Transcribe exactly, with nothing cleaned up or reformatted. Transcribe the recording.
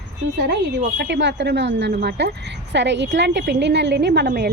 చూసారా, ఇది ఒకటి మాత్రమే ఉందన్నమాట. సరే, ఇట్లాంటి పిండి నల్లిని మనం.